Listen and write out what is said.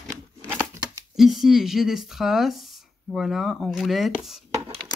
Ici, j'ai des strass, voilà, en roulette.